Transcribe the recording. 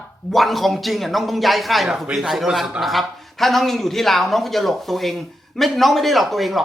ONE ของจริงอ่ะน้องต้องย้ายค่ายมาฝึกที่ไทยเท่านั้นนะครับ ถ้าน้องยังอยู่ที่ลาวน้องก็จะหลอกตัวเอง ไม่น้องไม่ได้หลอกตัวเองหรอก